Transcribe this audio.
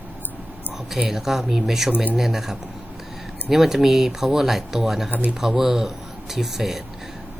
โอเค แล้วก็มี measurement เนี่ยนะครับ ทีนี้มันจะมี power หลายตัวนะครับ มี power three phase.